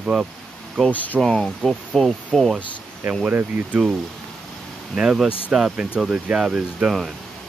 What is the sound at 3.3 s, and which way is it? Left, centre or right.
Speech, right.